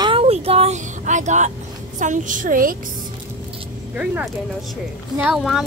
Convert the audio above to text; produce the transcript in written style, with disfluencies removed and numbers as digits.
Now I got some tricks. Girl, you're not getting no tricks. No, Mom.